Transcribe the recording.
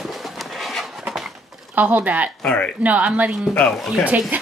I'll hold that. All right. No, I'm letting you take